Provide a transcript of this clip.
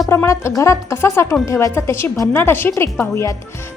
प्रमाणात घरात कसा साठवून ठेवायचा त्याची भन्नाट अशी ट्रिक पाहूयात.